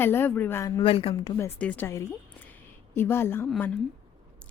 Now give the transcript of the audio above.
Hello everyone, welcome to Besties Diary. ఇవాళ మనం